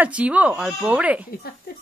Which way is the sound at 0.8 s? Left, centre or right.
Right.